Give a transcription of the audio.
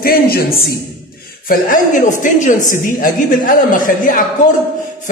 Tangency. فال angle of tangency دي أجيب القلم اخليه على ال chord.